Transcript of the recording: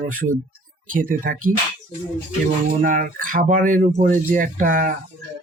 ওষুধ খেতে থাকি এবং ওনার খাবারের উপরে যে একটা।